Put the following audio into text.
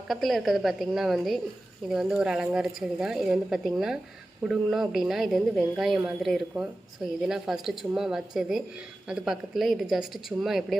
பக்கத்தில் இருக்கிறது பார்த்திங்கன்னா வந்து இது வந்து ஒரு அலங்கார செடி தான். இது வந்து பார்த்திங்கன்னா பிடுங்கினோம் அப்படின்னா இது வந்து வெங்காயம் மாதிரி இருக்கும். ஸோ இது நான் ஃபஸ்ட்டு சும்மா வச்சது. அது பக்கத்தில் இது ஜஸ்ட்டு சும்மா எப்படியே.